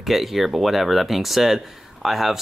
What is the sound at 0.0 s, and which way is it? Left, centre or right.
Speech, centre.